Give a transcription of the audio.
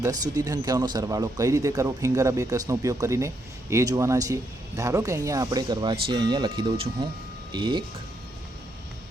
10 સુધી સંખ્યાઓનો સરવાળો કઈ રીતે કરવો ફિંગર અબેકસનો ઉપયોગ કરીને એ જોવાના છીએ. ધારો કે અહીંયા આપણે કરવા છે, અહીંયા લખી દઉં છું હું 1.